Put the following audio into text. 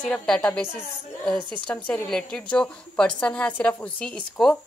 सिर्फ database system से related जो पर्सन है सिर्फ उसी इसको।